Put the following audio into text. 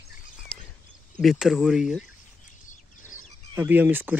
बेहतर हो रही है। अभी हम इसको।